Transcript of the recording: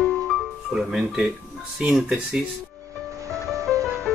Solamente una síntesis.